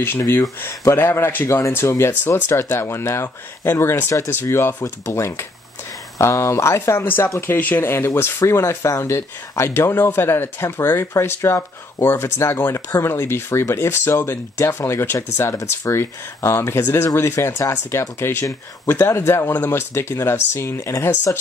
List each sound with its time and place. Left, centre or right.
0.2 s speech: left
0.6 s speech: left